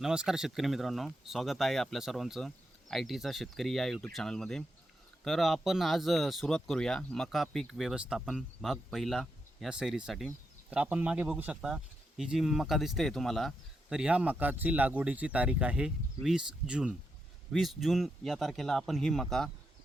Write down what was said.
नमस्कार शेतकरी मित्रांनो, स्वागत आहे आपल्या सर्वांचं आयटीचा शेतकरी या यूट्यूब चॅनलमध्ये. तर आपण आज सुरुवात करूया मका पीक व्यवस्थापन भाग पहिला या सिरीजसाठी. तर आपण मागे बघू शकता, ही जी मका दिसते तुम्हाला, तर ह्या मकाची लागवडीची तारीख आहे 20 जून. 20 जून या तारखेला आपण ही मका.